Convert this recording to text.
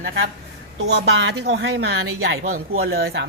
นะครับ ตัวบาร์ที่เขาให้มาในใหญ่พอสมควรเลย